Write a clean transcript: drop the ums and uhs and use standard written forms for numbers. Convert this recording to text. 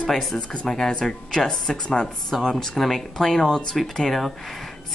Spices because my guys are just 6 months, so I'm just gonna make plain old sweet potato.